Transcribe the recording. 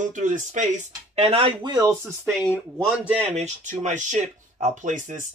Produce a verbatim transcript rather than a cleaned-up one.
Move through this space, and I will sustain one damage to my ship. I'll place this.